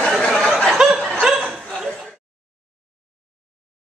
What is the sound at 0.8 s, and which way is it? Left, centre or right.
Chuckle, centre.